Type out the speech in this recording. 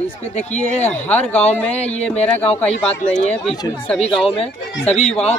इस पे देखिए, हर गांव में, ये मेरा गांव का ही बात नहीं है, बिल्कुल सभी गांव में सभी युवाओं।